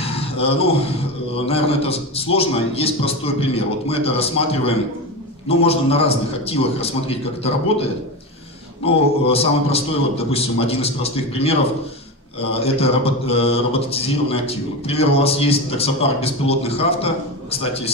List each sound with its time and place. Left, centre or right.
0.0 s a sound: centre
1.4 s mantra: centre
8.8 s mantra: centre